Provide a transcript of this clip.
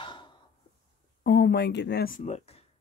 Oh my goodness, look.